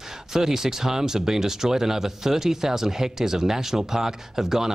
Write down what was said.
36 homes have been destroyed and over 30,000 hectares of national park have gone